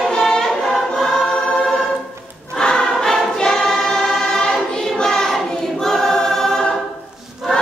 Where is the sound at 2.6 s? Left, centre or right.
Centre.